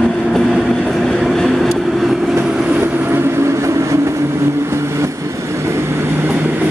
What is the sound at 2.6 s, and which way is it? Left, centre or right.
Train, right.